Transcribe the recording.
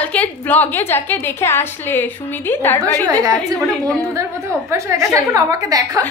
কালকে ব্লগে যাকে দেখে আসলে সুমিদি, তার বাড়িতে গেছে, মানে বন্ধুদের মধ্যে অভ্যাস হয়ে গেছে, এখন আমাকে দেখা।